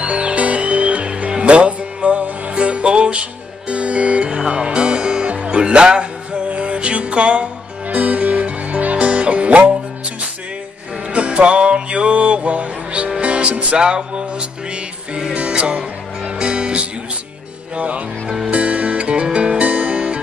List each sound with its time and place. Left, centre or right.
0.0 s music: right
5.4 s speech: right
6.5 s music: right
7.9 s music: right
11.1 s music: right
13.7 s music: right
15.3 s music: right
16.3 s music: right
17.7 s speech: right
18.5 s music: right